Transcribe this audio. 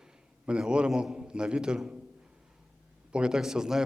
Ми не говоримо на вітер. Бог і так все знає.